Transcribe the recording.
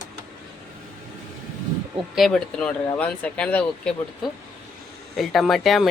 ಉಕ್ಕೇ ಬಿಡ್ತು ನೋಡ್ರಿ, ಒಂದು ಸೆಕೆಂಡ್ದಾಗ ಉಕ್ಕೇ ಬಿಡ್ತು. ಇಲ್ಲಿ ಟಮಾಟೆ.